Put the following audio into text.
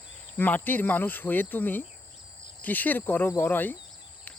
মাটির মানুষ হয়ে তুমি কিসের করো বড়াই?